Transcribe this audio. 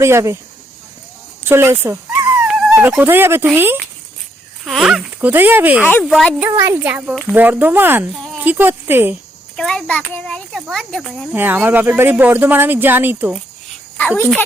যাবে, চলে এসো। এবার কোথায় যাবে তুমি? হ্যাঁ। কোথায় যাবে? আমি বর্ধমান যাব। বর্ধমান কি করতে? তোমার বাপের বাড়ি তো বর্ধমান। হ্যাঁ, আমার বাপের বাড়ি বর্ধমান, আমি জানি তো। আমি।